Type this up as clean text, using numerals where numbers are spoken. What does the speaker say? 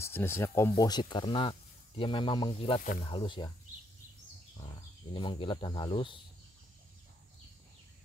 Jenisnya komposit karena dia memang mengkilat dan halus ya. Nah, ini mengkilat dan halus.